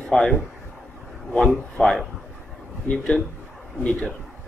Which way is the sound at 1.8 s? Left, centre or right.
Centre.